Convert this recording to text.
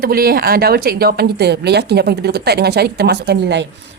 Kita boleh double check jawapan kita. Boleh yakin jawapan kita betul ke tak dengan cara kita masukkan nilai.